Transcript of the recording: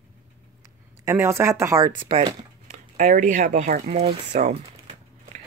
And they also had the hearts, but I already have a heart mold, so.